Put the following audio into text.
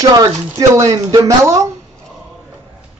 Sharks, Dylan DeMelo.